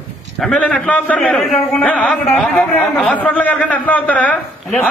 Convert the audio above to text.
ఎమ్మెల్యేని ఎట్లా ఆపుతారు మీరు? హాస్పిటల్కి వెళ్ళకండి ఎట్లా ఆపుతారా?